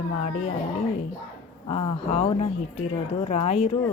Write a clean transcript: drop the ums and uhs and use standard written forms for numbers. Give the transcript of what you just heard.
ಮಾಡಿ ಅಲ್ಲಿ ಆ ಹಾವನ್ನ ಇಟ್ಟಿರೋದು. ರಾಯರು.